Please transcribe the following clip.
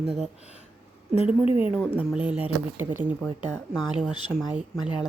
നെടുമുടി വേണു നമ്മളെ എല്ലാവരും വിട്ടു പിരിഞ്ഞു പോയിട്ട് 4 വർഷമായി. മലയാള.